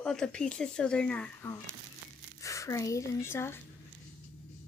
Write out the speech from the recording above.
All the pieces so they're not all frayed and stuff.